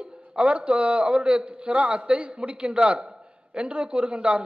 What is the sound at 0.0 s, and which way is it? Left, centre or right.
A man's voice, right.